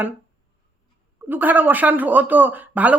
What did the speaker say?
দুখানা বসান, ও তো ভালো।